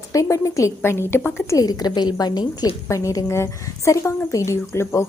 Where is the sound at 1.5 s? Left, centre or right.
Left.